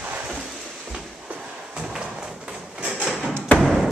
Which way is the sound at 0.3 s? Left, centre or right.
Centre.